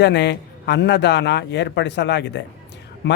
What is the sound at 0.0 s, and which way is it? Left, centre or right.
Speech, left.